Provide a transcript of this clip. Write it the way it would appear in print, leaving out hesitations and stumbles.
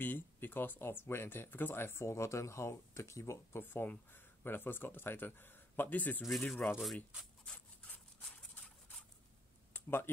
Because of wear and tear, because I've forgotten how the keyboard performed when I first got the Titan. But this is really rubbery. But